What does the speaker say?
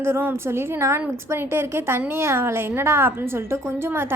வந்துடும் அப்படின்னு சொல்லிட்டு நான் மிக்ஸ் பண்ணிகிட்டே இருக்கேன். தண்ணியே ஆகலை, என்னடா அப்படின்னு சொல்லிட்டு கொஞ்சமாக.